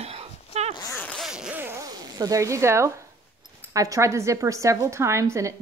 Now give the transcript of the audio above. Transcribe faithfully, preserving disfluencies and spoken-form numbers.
So there you go. I've tried the zipper several times and it